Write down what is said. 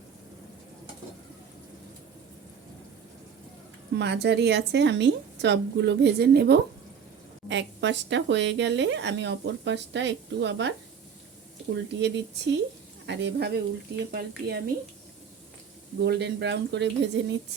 মাঝারি আছে, আমি চপগুলো ভেজে নেব। এক পাশটা হয়ে গেলে আমি অপর পাশটা একটু আবার উল্টিয়ে দিচ্ছি, আর এভাবে উল্টিয়ে পাল্টিয়ে আমি গোল্ডেন ব্রাউন করে ভেজে নিচ্ছি।